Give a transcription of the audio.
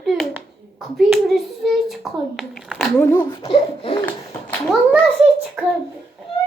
Kapıyı birisi ses çıkardı. No. Vallahi ses çıkardı.